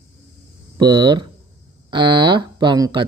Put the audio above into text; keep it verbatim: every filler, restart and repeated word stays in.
per A pangkat.